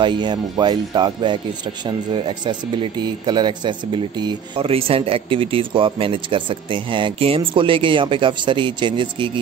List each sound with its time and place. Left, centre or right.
0.0 s speech: centre